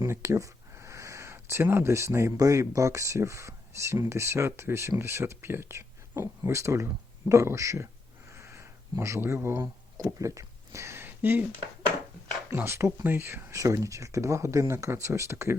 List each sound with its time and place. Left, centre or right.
0.0 s speech: right
8.3 s a sound: right
10.0 s speech: right
12.5 s speech: right
13.5 s speech: right